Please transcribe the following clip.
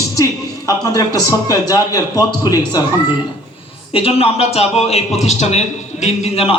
নিশ্চিত আপনাদের একটা সদকায়ে জারিয়ার পথ খুলে গেছে আলহামদুলিল্লাহ। এই জন্য আমরা চাবো এই প্রতিষ্ঠানের দিন দিন যেন।